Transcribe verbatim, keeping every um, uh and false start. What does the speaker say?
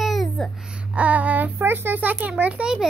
His uh, first or second birthday, but